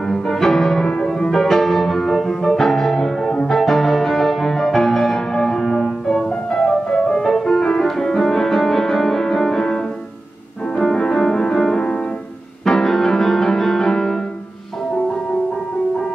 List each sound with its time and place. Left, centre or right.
0.0 s music: centre
11.0 s music: centre